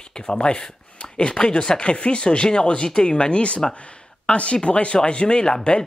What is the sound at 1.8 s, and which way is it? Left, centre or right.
Speech, left.